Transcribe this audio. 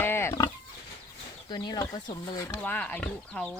ก ตัวนี้เราผสมเลยเพราะว่าอายุเขา